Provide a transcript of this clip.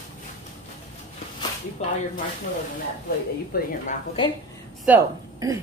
You put all your marshmallows in that plate that you put in your mouth, okay? So,